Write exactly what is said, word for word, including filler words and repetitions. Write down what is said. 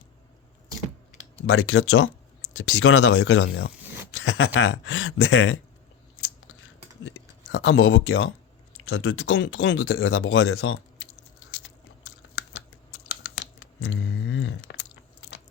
말이 길었죠? 비건하다가 여기까지 왔네요. 네. 한번 먹어볼게요. 전 또 뚜껑, 뚜껑도 다 먹어야 돼서. 음.